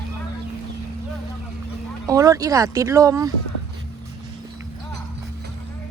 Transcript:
โอ้ รถอีหล่าติดลม